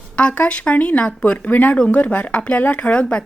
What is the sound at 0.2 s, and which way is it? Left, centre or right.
Speech, centre.